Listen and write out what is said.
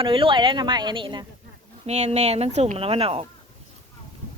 รวยๆ ได้หน่อไม้อันนี้นะ แม่นๆ มันสุ่มแล้วมันออก